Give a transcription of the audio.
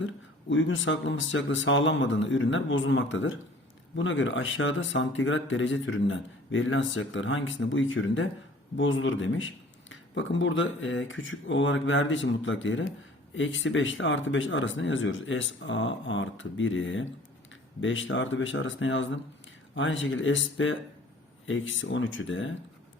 Uygun saklama sıcaklığı sağlanmadığında ürünler bozulmaktadır. Buna göre aşağıda santigrat derece türünden verilen sıcaklıklar hangisinde bu iki üründe bozulur demiş. Bakın burada küçük olarak verdiği için mutlak değeri eksi 5 ile artı 5 arasında yazıyoruz. SA artı 1'i 5 ile artı 5 arasında yazdım. Aynı şekilde SB eksi 13'ü de.